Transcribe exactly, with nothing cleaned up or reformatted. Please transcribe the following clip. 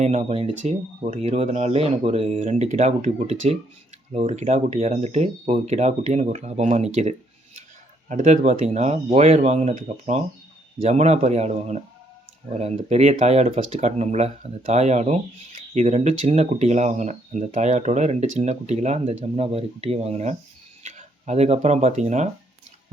என்ன பண்ணிடுச்சு, ஒரு இருபது நாள்லேயே எனக்கு ஒரு ரெண்டு கிடா குட்டி போட்டுச்சு. அதில் ஒரு கிடா குட்டி இறந்துட்டு இப்போ ஒரு கிடா குட்டி எனக்கு ஒரு லாபமாக நிற்கிது. அடுத்தது பார்த்திங்கன்னா போயர் வாங்கினதுக்கப்புறம் ஜமுனாபாரி ஆடு வாங்கினேன். ஒரு அந்த பெரிய தாயாடு ஃபஸ்ட்டு காட்டினோம்ல, அந்த தாயாடும் இது ரெண்டும் சின்ன குட்டிகளாக வாங்கினேன். அந்த தாயாட்டோட ரெண்டு சின்ன குட்டிகளாக அந்த ஜமுனாபாரி குட்டியை வாங்கினேன். அதுக்கப்புறம் பார்த்திங்கன்னா.